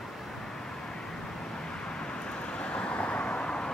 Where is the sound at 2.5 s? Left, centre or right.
Left.